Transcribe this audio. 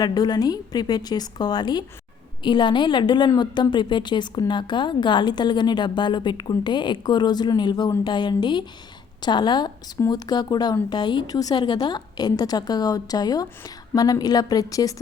లడ్డూలని prepare చేసుకోవాలి. ఇలానే లడ్డూలను మొత్తం ప్రిపేర్ చేసుకున్నాక గాలి తలగని డబ్బాలో పెట్టుకుంటే ఎక్కువ రోజులు నిల్వ ఉంటాయండి. చాలా స్మూత్గా కూడా ఉంటాయి. చూసారు కదా ఎంత చక్కగా వచ్చాయో. మనం ఇలా ప్రెస్ చేస్తూ.